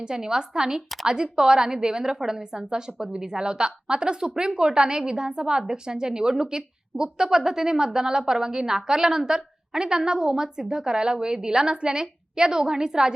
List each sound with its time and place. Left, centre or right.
0.0 s a woman's voice: centre